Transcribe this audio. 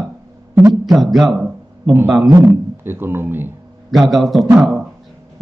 Ini gagal membangun ekonomi. Gagal total.